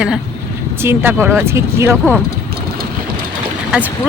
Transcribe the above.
না। চিন্তা করো আজকে কীরকম, আজ পুরো।